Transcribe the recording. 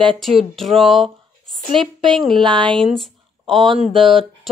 That you draw sleeping lines on the